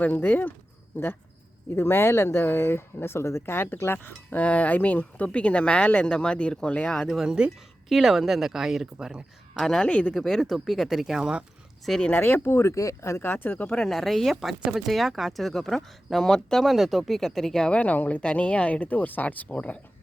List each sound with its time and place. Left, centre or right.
0.0 s speech: left
1.7 s speech: left
4.4 s speech: left
7.3 s speech: centre
9.6 s speech: centre
9.8 s speech: left
10.2 s speech: centre
11.1 s speech: centre
12.1 s speech: left
13.7 s speech: centre
16.6 s speech: centre
17.7 s speech: left